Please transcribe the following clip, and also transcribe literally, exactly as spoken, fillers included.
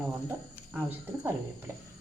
കൊണ്ട് ആവശ്യത്തിന് കറിവേപ്പില.